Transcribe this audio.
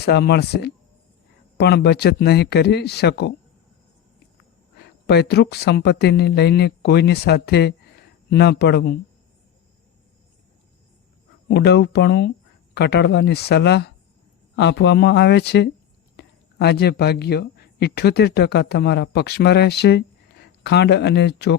મળશે, પણ બચત નહીં કરી શકો. પૈતૃક સંપત્તિને લઈને કોઈની સાથે ન પડવું. ઉડાઉપણું ઘટાડવાની સલાહ આપવામાં આવે છે. આજે ભાગ્ય 78% તમારા પક્ષમાં રહેશે. ખાંડ અને ચોખા.